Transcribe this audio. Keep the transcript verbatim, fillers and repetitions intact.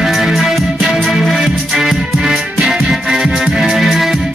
(no speech)